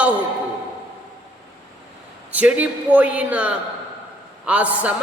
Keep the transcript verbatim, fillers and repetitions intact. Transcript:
చెడిపోయిన ఆ సమ.